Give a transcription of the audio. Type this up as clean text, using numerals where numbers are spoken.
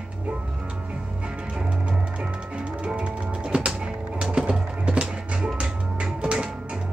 (no speech)